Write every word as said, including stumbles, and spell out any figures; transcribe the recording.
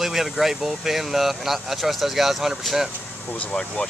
We have a great bullpen, uh, and I, I trust those guys one hundred percent. What was it like watching?